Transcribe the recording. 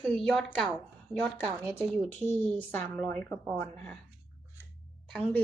คือยอดเก่า ยอดเก่าเนี่ยจะอยู่ที่300กว่าปอนด์นะคะ ทั้งเดือน